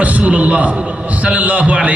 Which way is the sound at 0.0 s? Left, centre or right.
Right.